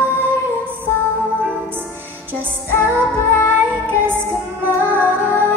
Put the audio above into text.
Folks dressed up like Eskimos.